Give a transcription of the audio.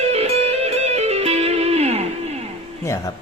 เนี่ยครับ